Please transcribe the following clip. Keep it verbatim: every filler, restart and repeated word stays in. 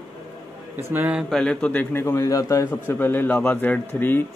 इसमें पहले तो देखने को मिल जाता है सबसे पहले लावा जेड थ्री।